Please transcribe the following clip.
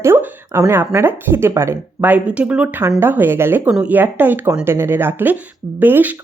মানে আপনারা খেতে পারেন। বা এই পিঠেগুলো ঠান্ডা হয়ে গেলে কোনো এয়ারটাইট কন্টেনারে রাখলে বেশ।